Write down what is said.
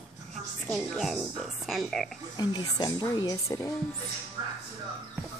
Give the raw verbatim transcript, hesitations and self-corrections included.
It's gonna be in December. In December, yes it is.